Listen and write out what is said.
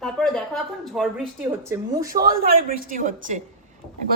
তারপরে দেখো এখন ঝড় বৃষ্টি হচ্ছে, মুষলধারে বৃষ্টি হচ্ছে। একবার।